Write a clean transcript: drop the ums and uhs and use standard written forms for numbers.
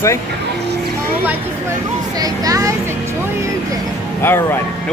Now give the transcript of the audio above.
Say? Oh, I just wanted to say, guys, enjoy your day. All righty.